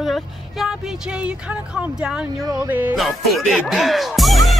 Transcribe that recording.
They're like, yeah, BJ, you kind of calm down in your old age. Now fuck that bitch.